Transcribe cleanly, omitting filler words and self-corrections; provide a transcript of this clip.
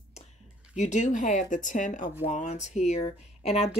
You do have the Ten of Wands here, and I do